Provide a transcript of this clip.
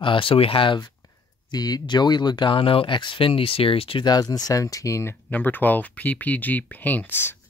So we have the Joey Logano Xfinity Series 2017 number 12 PPG Paints.